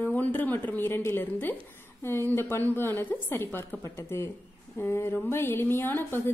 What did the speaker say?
1 மற்றும் 2 இந்த பண்பானது சரிபார்க்கப்பட்டது. ரொம்ப எளிமையான பகுதி.